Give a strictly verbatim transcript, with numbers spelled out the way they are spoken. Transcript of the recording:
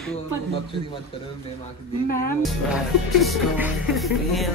तो बकचोदी मत करो, मैम आके। मैम।